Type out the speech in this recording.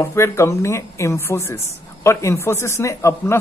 software company है इंफोसिस, और इंफोसिस ने अपना